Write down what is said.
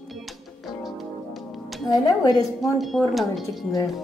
அதில் ஒரு ஸ்பூன் பூர்ணம் வச்சுக்கோங்க.